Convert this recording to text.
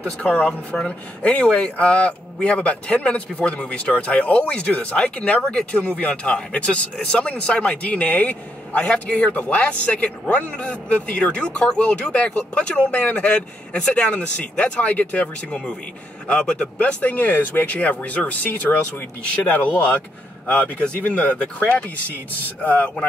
This car off in front of me. Anyway, we have about 10 minutes before the movie starts. I always do this. I can never get to a movie on time. It's just something inside my DNA. I have to get here at the last second, run into the theater, do a cartwheel, do a backflip, punch an old man in the head, and sit down in the seat. That's how I get to every single movie. But the best thing is we actually have reserved seats, or else we'd be shit out of luck. Because even the crappy seats, when I